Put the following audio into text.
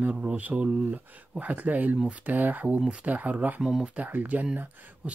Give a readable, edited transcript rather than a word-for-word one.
الرسل، وهتلاقي المفتاح ومفتاح الرحمة ومفتاح الجنة.